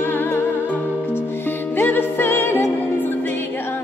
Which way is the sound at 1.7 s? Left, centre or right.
Left.